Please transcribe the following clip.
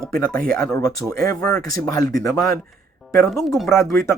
Ako pinatahian or whatsoever kasi mahal din naman. Pero nung gumraduate.